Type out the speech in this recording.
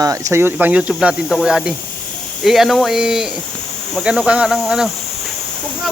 Sa pang YouTube natin to, Kuya Adi. Eh ano mo, eh magano ka nga ng ano. Huwag nga.